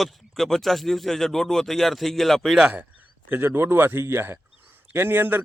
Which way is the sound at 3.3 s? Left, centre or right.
Right.